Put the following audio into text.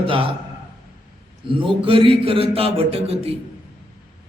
नोकरी करता भटकती.